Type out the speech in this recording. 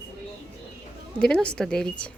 99.